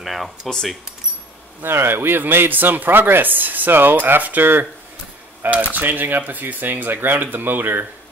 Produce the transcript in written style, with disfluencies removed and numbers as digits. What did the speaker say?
Now. We'll see. Alright, we have made some progress. So, after changing up a few things, I grounded the motor.